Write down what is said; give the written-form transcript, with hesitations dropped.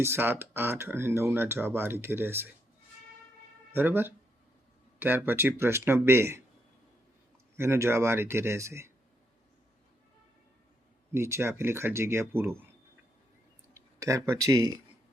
7, 8 અને 9ના જવાબ આ રીતે રહેશે, બરાબર? ત્યાર પછી પ્રશ્ન 2, એનો જવાબ આ રીતે રહેશે. નીચે આપેલી ખાલી જગ્યા પૂરો. ત્યાર પછી.